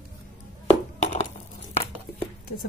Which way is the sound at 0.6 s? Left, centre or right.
Left.